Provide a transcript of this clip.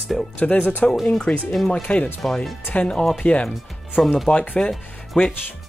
Still. So there's a total increase in my cadence by 10 RPM from the BikeFit, which